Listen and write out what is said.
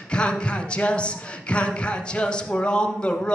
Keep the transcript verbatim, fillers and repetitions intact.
Can't catch us, can't catch us, we're on the run.